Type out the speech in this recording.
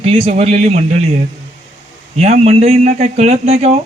शिकली सवरलेली मंडळी आहेत, या मंडळींना काही कळत नाही का हो?